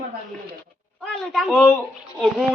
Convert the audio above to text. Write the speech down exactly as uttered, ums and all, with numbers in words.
ও ওগু।